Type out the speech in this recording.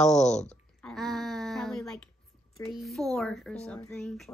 Old? I don't know. Probably like 3, 4 or something.